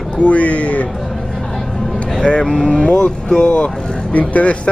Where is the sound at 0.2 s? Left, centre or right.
Left.